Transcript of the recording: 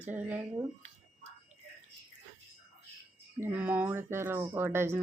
చేయలేదు. నేను మామిడికాయలు ఒక డజన్.